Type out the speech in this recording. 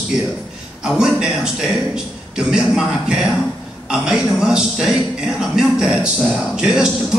Gift. I went downstairs to milk my cow. I made a steak and I milked that sow just to put.